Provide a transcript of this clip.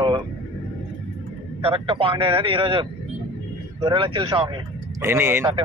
Correct point ఏంటంటే ఈరోజు గొర్రెలచ్చిల స్వామి. ఎన్ని?